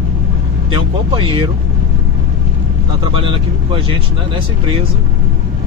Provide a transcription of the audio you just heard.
Tem um companheiro, tá trabalhando aqui com a gente, né, nessa empresa.